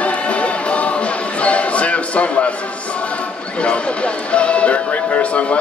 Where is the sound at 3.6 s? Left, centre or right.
Left.